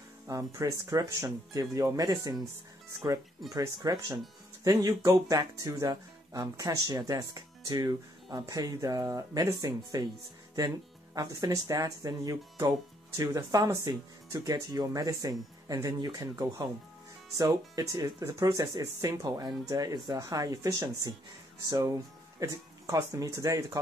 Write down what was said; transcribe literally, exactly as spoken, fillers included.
um, prescription, give your medicines script prescription. Then you go back to the um, cashier desk to uh, pay the medicine fees. Then after finish that, then you go to the pharmacy to get your medicine, and then you can go home. So it is, the process is simple and uh, it's a high efficiency. So it cost me today, it cost.